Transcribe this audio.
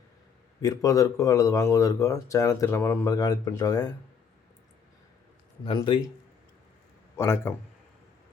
விற்பதற்கோ அல்லது வாங்குவதற்கோ சேனல் திரு number contact பண்ணிட்டு வாங்க. நன்றி, வணக்கம்.